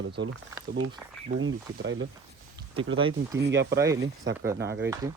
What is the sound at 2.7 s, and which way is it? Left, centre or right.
Speech, centre.